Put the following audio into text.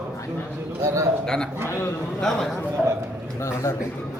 దానా.